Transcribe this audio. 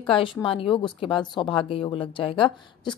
आयुष्मान योग, उसके बाद सौभाग्य योग लग जाएगा, जिसका।